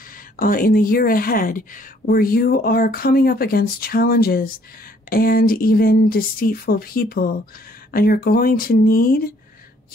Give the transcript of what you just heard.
In the year ahead, where you are coming up against challenges and even deceitful people, and you're going to need